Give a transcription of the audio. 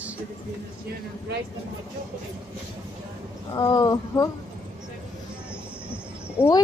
Pilipinas yan. Ang price ng mga chocolate. Oh. Uy.